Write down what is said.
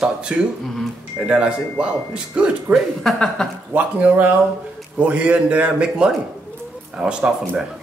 Start two, and then I said, wow, it's good, great. Walking around, go here and there, make money. I'll start from there.